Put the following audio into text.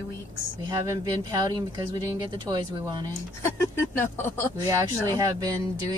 Weeks. We haven't been pouting because we didn't get the toys we wanted. No. We actually have been doing